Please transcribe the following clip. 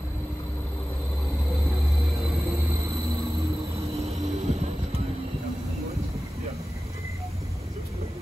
(no speech)